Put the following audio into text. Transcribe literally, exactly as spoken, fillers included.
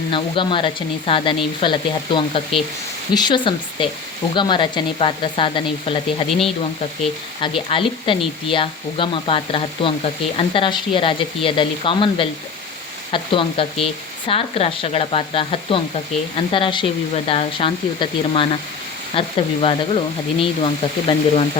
ಉಗಮ, ರಚನೆ, ಸಾಧನೆ, ವಿಫಲತೆ ಹತ್ತು ಅಂಕಕ್ಕೆ. ವಿಶ್ವಸಂಸ್ಥೆ ಉಗಮ, ರಚನೆ, ಪಾತ್ರ, ಸಾಧನೆ, ವಿಫಲತೆ ಹದಿನೈದು ಅಂಕಕ್ಕೆ. ಹಾಗೆ ಅಲಿಪ್ತ ನೀತಿಯ ಉಗಮ, ಪಾತ್ರ ಹತ್ತು ಅಂಕಕ್ಕೆ. ಅಂತಾರಾಷ್ಟ್ರೀಯ ರಾಜಕೀಯದಲ್ಲಿ ಕಾಮನ್ವೆಲ್ತ್ ಹತ್ತು ಅಂಕಕ್ಕೆ. ಸಾರ್ಕ್ ರಾಷ್ಟ್ರಗಳ ಪಾತ್ರ ಹತ್ತು ಅಂಕಕ್ಕೆ. ಅಂತಾರಾಷ್ಟ್ರೀಯ ವಿವಾದ, ಶಾಂತಿಯುತ ತೀರ್ಮಾನ, ಅರ್ಥ ವಿವಾದಗಳು ಹದಿನೈದು ಅಂಕಕ್ಕೆ ಬಂದಿರುವಂತಹ.